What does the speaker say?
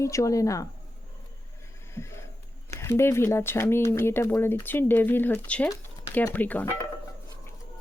চলে না। ডেভিল, আচ্ছা আমি এটা বলে দিচ্ছি, ডেভিল হচ্ছে ক্যাপ্রিকর্ন।